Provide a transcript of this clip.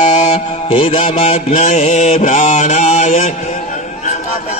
ఇదమగ్నయే ప్రాణాయ.